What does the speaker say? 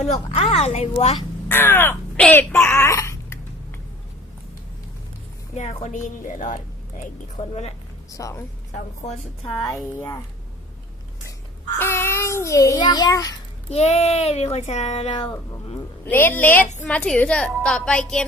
มันบอกอ้าอะไรวะ อ้าวเด็ดป่า เนี่ยคนนี้ยังเหลือรอดเหลืออีกกี่คนวะเนี่ย สอง สองคนสุดท้ายอ่ะ เอ้ยเย่ เย้มีคนชนะแล้วนะผม เลดเลดมาถือเถอะ ต่อไปเกม